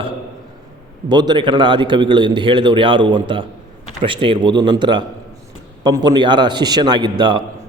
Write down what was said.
ಬೌದ್ಧರೇ ಕನ್ನಡ ಆದಿಕವಿಗಳು ಎಂದು ಹೇಳಿದವರು ಯಾರು ಅಂತ ಪ್ರಶ್ನೆ ಇರ್ಬೋದು. ನಂತರ ಪಂಪನು ಯಾರ ಶಿಷ್ಯನಾಗಿದ್ದ?